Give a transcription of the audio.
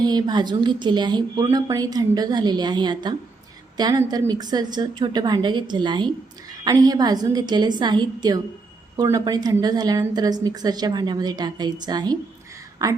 हे भाजून घेतलेले आहे, पूर्णपणे थंड झालेले आहे आता. त्यानंतर मिक्सरचं छोटं भांडं घेतलेलं आहे आणि हे भाजून घेतलेले साहित्य पूर्णपणे थंड झाल्यानंतरच मिक्सरच्या भांड्यामध्ये टाकायचं आहे.